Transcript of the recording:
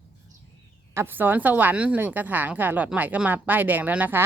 อับสรสวรรค์หนึ่งกระถางค่ะ หลอดใหม่ก็มาป้ายแดงแล้วนะคะ